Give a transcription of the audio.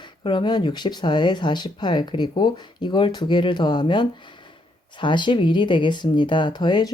그러면 64에 48, 그리고 이걸 두 개를 더하면 41이 되겠습니다.